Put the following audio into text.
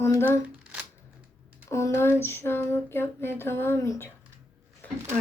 Ondan şu anlık yapmaya devam ediyorum.